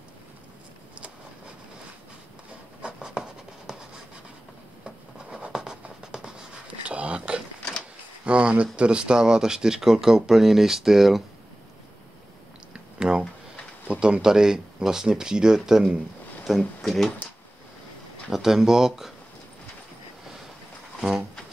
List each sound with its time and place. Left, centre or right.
2.8 s writing: centre
6.9 s a sound: right
8.7 s speech: right
12.7 s a sound: centre
13.8 s speech: right; by 16.6 s centre
16.8 s speech: centre
18.3 s speech: centre